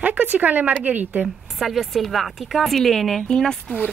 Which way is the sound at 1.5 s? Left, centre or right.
Centre.